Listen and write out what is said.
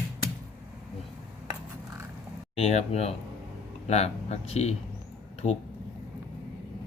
นี่ครับพี่น้อง รากผักชี ทุบ